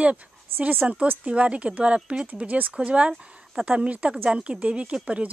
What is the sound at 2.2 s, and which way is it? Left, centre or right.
A woman's voice, right.